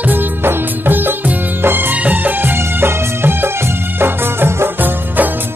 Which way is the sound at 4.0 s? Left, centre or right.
Right.